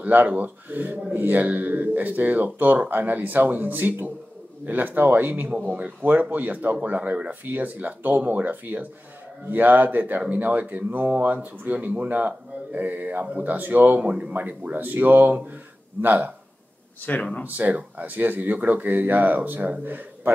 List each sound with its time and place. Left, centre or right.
0.0 s speech: right
5.7 s speech: right
14.0 s speech: right
14.3 s speech: right
17.0 s speech: left
17.6 s speech: right